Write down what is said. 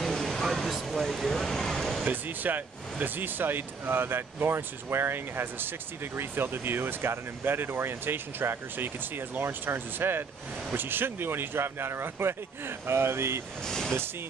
HUD display here. The ZSight that Lawrence is wearing has a 60-degree field of view. It's got an embedded orientation tracker, so you can see as Lawrence turns his head, which he shouldn't do when he's driving down a runway, the scene